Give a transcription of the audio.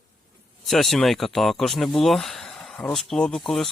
Ця сімейка також не було розплоду, коли.